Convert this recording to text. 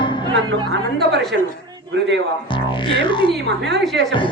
నన్ను ఆనందపరచను. గురుదేవా, ఏమిటి నీ మహిమా విశేషము?